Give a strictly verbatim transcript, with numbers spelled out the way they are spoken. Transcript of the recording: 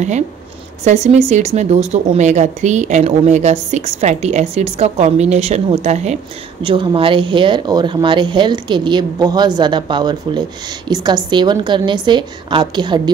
है। Sesame seeds में दोस्तों omega three and omega six fatty acids का कॉम्बिनेशन होता है, जो हमारे हेयर और हमारे हेल्थ के लिए बहुत ज़्यादा पावरफुल है। इसका सेवन करने से आपकी हड्डी।